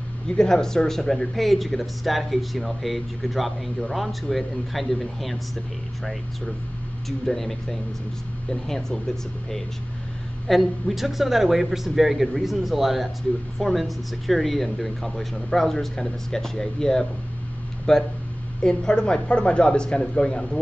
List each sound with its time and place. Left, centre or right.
0.4 s speech: centre
7.1 s speech: centre
10.5 s speech: centre